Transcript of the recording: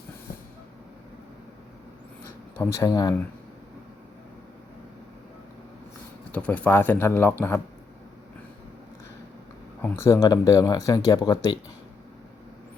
พร้อมใช้งาน กระจกไฟฟ้าเซ็นทรัลล็อกนะครับ ห้องเครื่องก็เดิมๆครับเครื่องเกียร์ปกติ